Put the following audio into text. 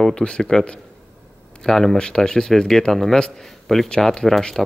Gautųsi, kad galima šitą išvis vėzgėtę numest, palikt čia atvirą šitą.